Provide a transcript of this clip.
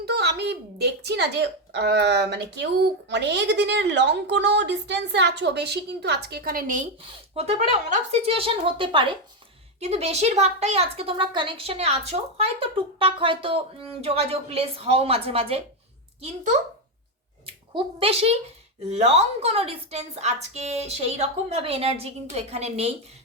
আমি দেখছি না যে মানে কেউ অনেক দিনের লং কোনো ডিস্টেন্সে আছো বেশি, কিন্তু আজকে এখানে নেই। হতে পারে on of situation হতে পারে, কিন্তু বেশিরভাগটাই আজকে তোমরা কানেকশনে আছো। হয়তো টুকটাক হয়তো যোগাযোগ লেস হও মাঝে মাঝে, কিন্তু খুব বেশি লং কোনো ডিস্টেন্স আজকে সেই রকমভাবে এনার্জি কিন্তু এখানে নেই।